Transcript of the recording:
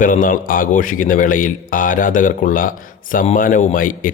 പിറന്നാൾ ആഘോഷിക്കുന്ന വേളയിൽ ആരാധകർക്കുള്ള സമ്മാനവുമായി.